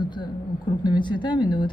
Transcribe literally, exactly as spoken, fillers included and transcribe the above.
Тут крупными цветами, но вот.